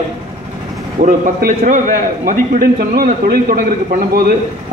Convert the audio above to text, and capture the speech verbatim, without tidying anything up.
ஒரு பத்து லட்ச ரூபா மதிப்பீடுன்னு சொன்னோம். அந்த தொழில் தொடங்குறதுக்கு பண்ணும்போது.